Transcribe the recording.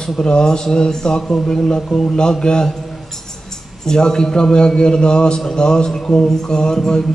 سکھ راس، تا کو بگن نہ کو لاگے۔ جا کی پربھ اگے ارداس۔ ارداس۔ اک اونکار واہگرو۔